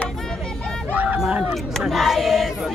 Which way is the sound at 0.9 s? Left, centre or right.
Right.